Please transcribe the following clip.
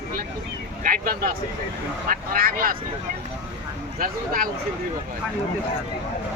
Guide বান্ধা আছে, মাঠ আগলা আছে, যার জন্য তো আগুন ছেড়ে দিতে পারে।